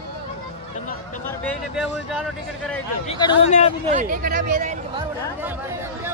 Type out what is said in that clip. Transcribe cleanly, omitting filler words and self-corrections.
તમારે બે ને બે હોય તો હાલો ટિકિટ કરાવી દો. ટિકિટ હું આપી દઈ. ટિકિટ આપી દે. મારું નામ.